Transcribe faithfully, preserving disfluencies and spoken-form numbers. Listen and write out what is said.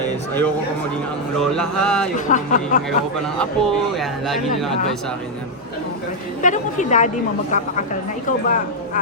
Ayoko pa maging ang lola ha, ayoko pa maging, ayoko pa ng apo. Yan, lagi nilang advice sa akin yan. Pero kung si daddy mo magpapakasal na, ikaw ba?